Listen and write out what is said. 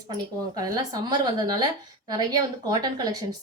பண்ணிக்குவாங்க. எல்லாம் சம்மர் வந்ததுனால நிறைய வந்து காட்டன் கலெக்ஷன்ஸ்.